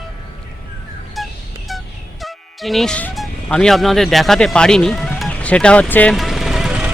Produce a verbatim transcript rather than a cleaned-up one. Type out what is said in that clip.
জিনিস আমি আপনাদের দেখাতে পারিনি, সেটা হচ্ছে।